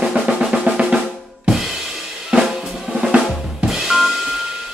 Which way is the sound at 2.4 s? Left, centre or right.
Centre.